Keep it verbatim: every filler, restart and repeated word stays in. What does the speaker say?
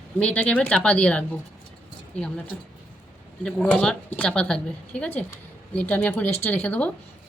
আমি এটাকে এবার চাপা দিয়ে রাখবো। এই গামলাটা, এটা পুরো আমার চাপা থাকবে, ঠিক আছে? এটা আমি এখন রেস্টে রেখে দেবো।